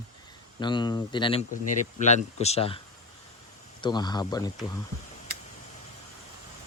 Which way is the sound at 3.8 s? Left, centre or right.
Centre.